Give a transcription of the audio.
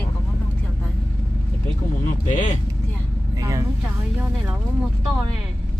Có món nông thiệu tới. Thì bé cũng muốn nó bé. Thì à, nó trời do này nó một to này.